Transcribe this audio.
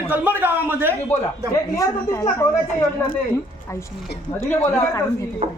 कलमठ गावामध्ये तुम्ही बोला. हे क्लिअर करतील ना कोणाच्या योजना ते. तुम्ही बोला.